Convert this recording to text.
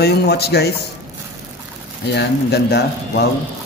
Yung watch guys. Ayan, ang ganda. Wow.